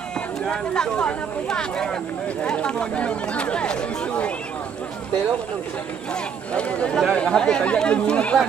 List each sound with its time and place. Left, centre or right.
0.5 s speech: centre
6.5 s speech: centre